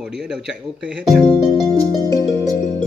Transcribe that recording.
Ổ đĩa đều chạy ok hết nhé.